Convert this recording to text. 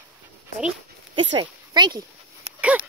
Ready? This way. Frankie. Come.